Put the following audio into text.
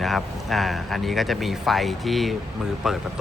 นะครับ อันนี้ก็จะมีไฟที่มือเปิดประตู